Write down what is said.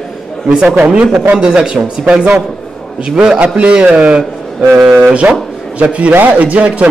Mais c'est encore mieux pour prendre des actions. Si par exemple, je veux appeler Jean, j'appuie là et directement.